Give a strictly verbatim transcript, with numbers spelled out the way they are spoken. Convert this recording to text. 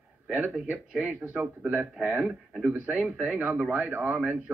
Then at the hip, change the soap to the left hand and do the same thing on the right arm and shoulder.